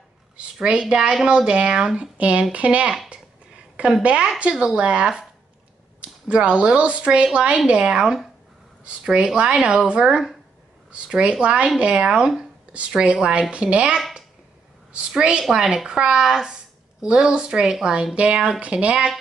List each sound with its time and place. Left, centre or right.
0.4 s a woman's voice: centre
2.0 s a woman's voice: right
3.1 s a sound: right
4.0 s a woman's voice: right
9.6 s a woman's voice: centre